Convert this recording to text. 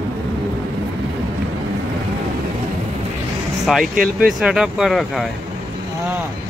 Cycle पे setup कर रखा है। हाँ।